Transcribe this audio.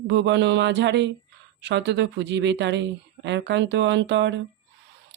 ভুবন মাঝারে, সতত পূজিবে তারে একান্ত অন্তর।